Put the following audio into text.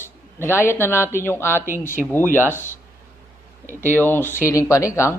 Nagayat na natin yung ating sibuyas. Ito yung siling panigang.